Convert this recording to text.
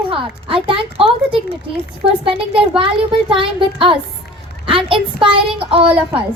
Heart, I thank all the dignitaries for spending their valuable time with us and inspiring all of us.